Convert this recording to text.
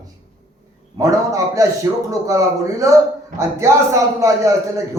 म्हणून आपल्या सेवक लोकाला बोलविलं आणि त्या साधूला जे असलेलं घेऊन.